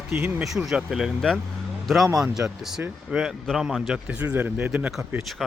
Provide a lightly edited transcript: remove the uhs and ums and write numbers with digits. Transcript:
Fatih'in meşhur caddelerinden Draman Caddesi ve Draman Caddesi üzerinde Edirne Kapı'ya çıkan